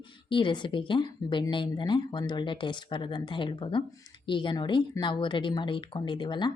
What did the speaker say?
ಈ ರೆಸಿಪಿಗೆ ಬೆಣ್ಣೆಯಿಂದನೇ ಒಂದೊಳ್ಳೆ ಟೇಸ್ಟ್ ಬರೋದಂತ ಹೇಳ್ಬೋದು. ಈಗ ನೋಡಿ, ನಾವು ರೆಡಿ ಮಾಡಿ ಇಟ್ಕೊಂಡಿದ್ದೀವಲ್ಲ.